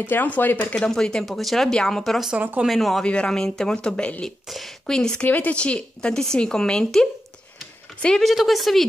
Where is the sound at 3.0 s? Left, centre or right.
Left.